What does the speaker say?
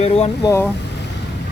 One bo.